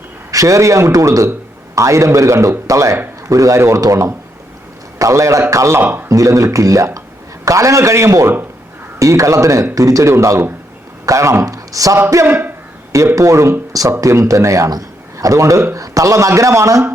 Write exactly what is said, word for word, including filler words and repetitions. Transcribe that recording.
Share ചെയ്യാൻ വിട്ടുകൊടുത്ത് ആയിരം പേര് കണ്ടു. തള്ളേ, ഒരു കാര്യം ഓർത്തോണം, തള്ളയുടെ കള്ളം നിലനിൽക്കില്ല. കാലങ്ങൾ കഴിയുമ്പോൾ ഈ കള്ളത്തിന് തിരിച്ചടി ഉണ്ടാകും. കാരണം സത്യം എപ്പോഴും സത്യം തന്നെയാണ്. അതുകൊണ്ട് തള്ള നഗ്നമാണ്.